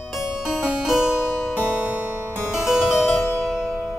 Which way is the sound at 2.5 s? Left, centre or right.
Centre.